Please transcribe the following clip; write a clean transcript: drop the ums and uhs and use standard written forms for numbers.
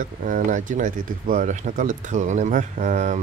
Chiếc này thì tuyệt vời rồi, nó có lịch thường anh em ha.